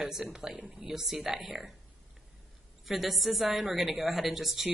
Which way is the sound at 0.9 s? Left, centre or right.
Centre.